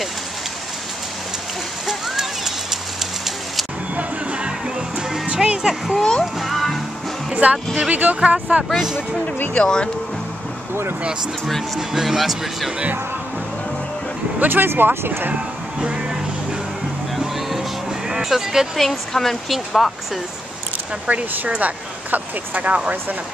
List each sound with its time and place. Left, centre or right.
1.9 s rain on surface: centre
3.9 s music: right
5.9 s a child's voice: centre
6.4 s music: centre
7.4 s speech: right
9.6 s a child's voice: centre
10.7 s speech: right
11.4 s speech: centre
14.4 s speech: right
15.8 s music: centre
17.1 s music: centre
18.8 s speech: centre
21.1 s speech: right